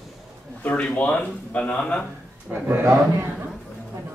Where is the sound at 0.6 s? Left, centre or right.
Left.